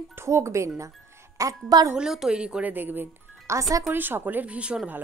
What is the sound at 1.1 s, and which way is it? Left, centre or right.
Speech, right.